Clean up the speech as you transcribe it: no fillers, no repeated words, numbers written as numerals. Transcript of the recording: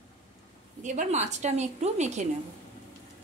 দিয়ে এবার মাছটা আমি একটু মেখে নেব।